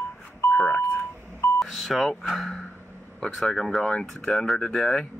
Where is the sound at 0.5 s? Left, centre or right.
Centre.